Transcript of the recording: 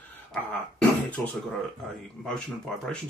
It's also got a motion and vibration